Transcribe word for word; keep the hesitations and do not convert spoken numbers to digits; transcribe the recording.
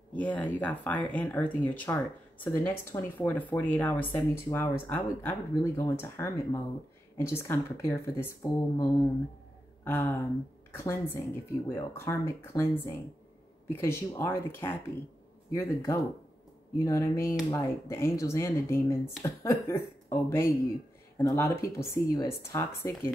Yeah, you got fire and earth in your chart. So the next twenty-four to forty-eight hours, seventy-two hours, I would I would really go into hermit mode and just kind of prepare for this full moon um, cleansing, if you will, karmic cleansing, because you are the Cappy. You're the goat. You know what I mean? Like the angels and the demons obey you. And a lot of people see you as toxic and